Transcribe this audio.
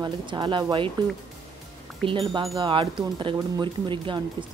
వాళ్ళకి చాలా వైట్ పిల్లలు బాగా ఆడుతూ ఉంటారు కాబట్టి మురికి మురికిగా అనిపిస్తుంది.